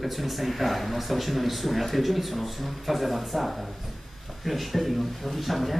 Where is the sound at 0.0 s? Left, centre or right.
Centre.